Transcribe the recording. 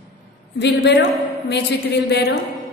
Wheelbarrow, match with wheelbarrow.